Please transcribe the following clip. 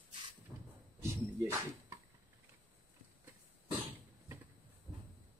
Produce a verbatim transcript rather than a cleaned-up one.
Şimdi geçtik.